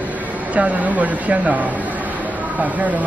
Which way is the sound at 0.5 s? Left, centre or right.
Right.